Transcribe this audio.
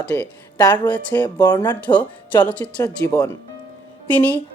তার রয়েছে বর্ণাঢ্য চলচ্চিত্র জীবন। তিনি